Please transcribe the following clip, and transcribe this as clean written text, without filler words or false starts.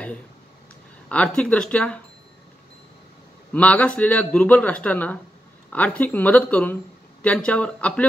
आहे. आर्थिकदृष्ट्या मागासलेल्या दुर्बल राष्ट्रांना आर्थिक मदत करून त्यांच्यावर आपले.